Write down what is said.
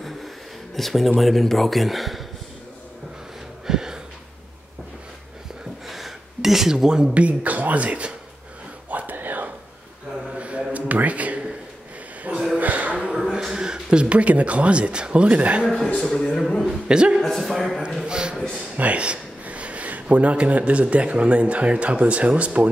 This window might have been broken. This is one big closet. What the hell? Brick? There's brick in the closet. Oh, look at that. Fireplace over the other room. Is there? That's the fireplace. Nice. We're not gonna, there's a deck around the entire top of this house, but we're